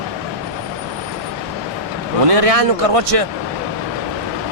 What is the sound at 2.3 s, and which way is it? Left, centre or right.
Speech, right.